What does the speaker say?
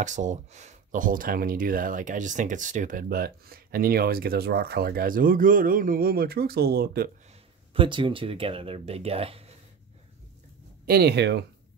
Axle the whole time when you do that. Like, I just think it's stupid. But, and then you always get those RockKrawler guys, oh god, I don't know why my truck's all locked up. Put two and two together, they're big guy. Anywho.